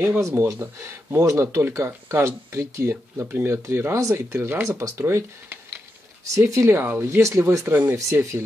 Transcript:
Невозможно. Можно только прийти, например, 3 раза и 3 раза построить все филиалы. Если выстроены все